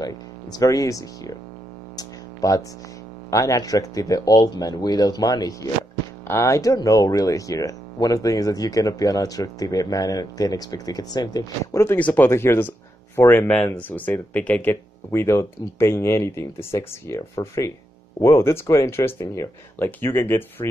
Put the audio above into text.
Like, it's very easy here. But unattractive old man without money here. I don't know really here. One of the things that you cannot be an attractive man and then expect to get the same thing. One of the things about here is foreign men who say that they can get without paying anything the sex here for free. Whoa, that's quite interesting here. Like, you can get free.